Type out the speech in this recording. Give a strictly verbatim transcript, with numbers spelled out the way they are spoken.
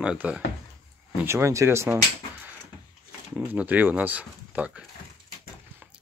Ну, это ничего интересного. Ну, внутри у нас так.